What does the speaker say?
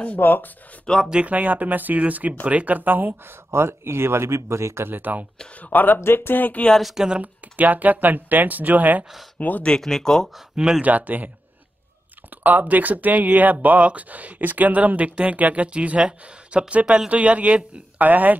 Box. तो आप देखना यहाँ पे मैं सील इसकी ब्रेक करता हूँ और ये वाली भी ब्रेक कर लेता हूँ। और अब देखते हैं कि यार इसके अंदर क्या क्या कंटेंट्स जो हैं वो देखने को मिल जाते हैं। तो आप देख सकते हैं ये है बॉक्स, इसके अंदर हम देखते हैं क्या क्या चीज़ है। सबसे पहले तो यार ये आया है।